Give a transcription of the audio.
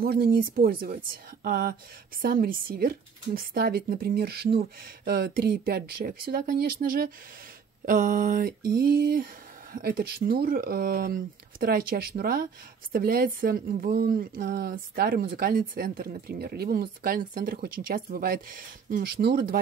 Можно не использовать, а в сам ресивер вставить, например, шнур 3,5 джек сюда, конечно же, и этот шнур, вторая часть шнура вставляется в старый музыкальный центр, например, либо в музыкальных центрах очень часто бывает шнур 2.